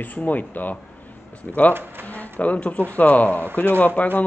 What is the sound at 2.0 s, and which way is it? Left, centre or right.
A man's voice, left.